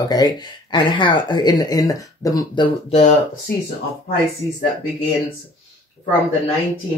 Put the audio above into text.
Okay, and how in the season of Pisces that begins from the 19th.